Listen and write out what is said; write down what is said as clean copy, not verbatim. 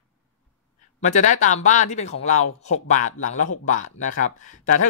มันจะได้ตามบ้านที่เป็นของเรา 6 บาทหลังละ 6 บาทนะครับ แต่ถ้า